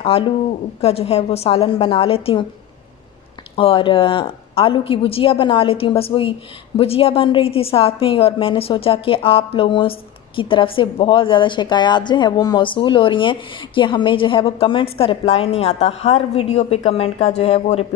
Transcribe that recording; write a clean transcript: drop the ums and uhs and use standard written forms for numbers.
आलू का जो है वो सालन बना लेती हूँ और आलू की भुजिया बना लेती हूँ। बस वही भुजिया बन रही थी साथ में ही। और मैंने सोचा कि आप लोगों की तरफ से बहुत ज़्यादा शिकायत जो है वो मौसूल हो रही हैं कि हमें जो है वो कमेंट्स का रिप्लाई नहीं आता, हर वीडियो पे कमेंट का जो है वो रिप्लाई।